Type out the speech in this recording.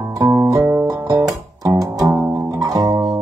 (no speech)